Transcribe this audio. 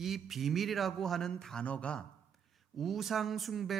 이 비밀이라고 하는 단어가 우상숭배.